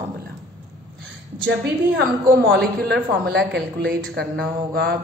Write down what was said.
जब भी हमको molecular formula calculate करना होगा,